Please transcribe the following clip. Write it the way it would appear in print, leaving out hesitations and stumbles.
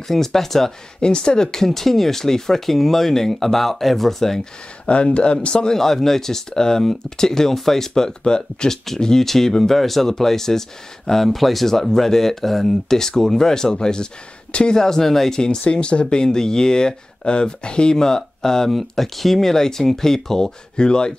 Things better instead of continuously freaking moaning about everything. And something I've noticed, particularly on Facebook, but just YouTube and various other places, places like Reddit and Discord and various other places, 2018 seems to have been the year of HEMA accumulating people who like